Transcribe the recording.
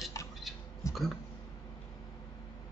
Okay.